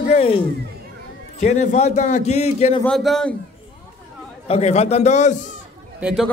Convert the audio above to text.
Ok. ¿Quiénes faltan aquí? ¿Quiénes faltan? Ok, faltan dos. Te toca.